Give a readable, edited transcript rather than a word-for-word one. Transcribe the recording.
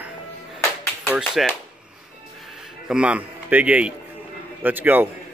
First set. Come on, big eight. Let's go.